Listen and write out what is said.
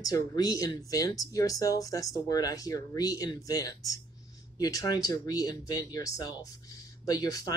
To reinvent yourself. That's the word I hear, reinvent. You're trying to reinvent yourself, but you're